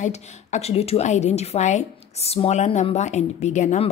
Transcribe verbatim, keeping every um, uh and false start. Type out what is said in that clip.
Actually to identify smaller number and bigger number.